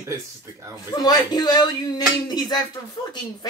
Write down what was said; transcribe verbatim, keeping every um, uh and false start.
It's just like, I don't make Why do you hell you name these after fucking